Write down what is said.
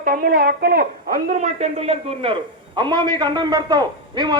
తమ్ములు, అక్కలు అందరూ మన టెంటుల్లోకి దూరినారు. అమ్మా మీకు అన్నం పెడతాం మేము.